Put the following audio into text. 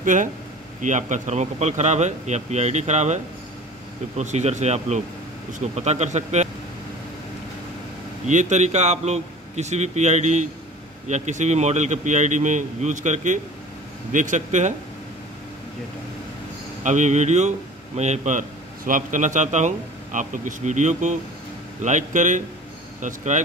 हैं कि आपका थर्मोकपल ख़राब है या PID ख़राब है। तो प्रोसीजर से आप लोग उसको पता कर सकते हैं। ये तरीका आप लोग किसी भी PID या किसी भी मॉडल के PID में यूज करके देख सकते हैं। अब ये वीडियो मैं यहीं पर समाप्त करना चाहता हूँ। आप लोग इस वीडियो को लाइक करें, सब्सक्राइब।